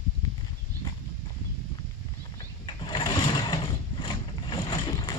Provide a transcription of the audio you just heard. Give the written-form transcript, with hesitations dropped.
(no speech)